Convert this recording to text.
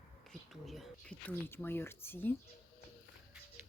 Квітує. Квітують майорці.